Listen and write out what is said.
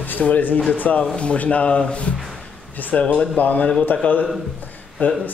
Že to bude znít docela možná, že se voletbáme nebo tak, ale.